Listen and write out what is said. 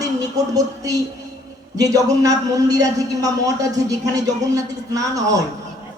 নিকটবর্তী যে জগন্নাথ মন্দির আছে কিংবা মঠ আছে যেখানে জগন্নাথের স্নান হয়,